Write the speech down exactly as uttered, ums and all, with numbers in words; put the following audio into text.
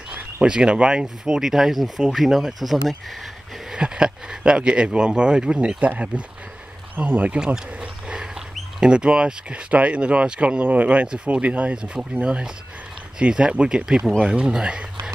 What, is it going to rain for forty days and forty nights or something? That would get everyone worried, wouldn't it, if that happened? Oh my God. In the driest state, in the driest continent, it rains for forty days and forty nights. Geez, that would get people worried, wouldn't they?